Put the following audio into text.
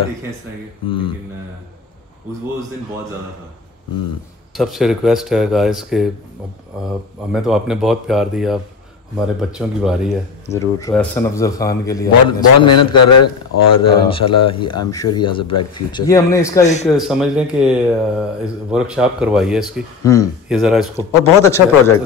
देखे इस तरह के, लेकिन वो उस दिन बहुत ज़्यादा था। सबसे रिक्वेस्ट है गाइस के हमें तो आपने बहुत प्यार दिया, अब हमारे बच्चों की बारी है। ज़रूर। तो एहसन अफजल खान के लिए बहुत बहुत मेहनत कर रहे हैं और इंशाल्लाह I am sure he has a bright future. ये हमने इसका एक समझ लें कि वर्कशॉप करवाई है इसकी, ये ज़रा इसको और बहुत अच्छा प्रोजेक्ट।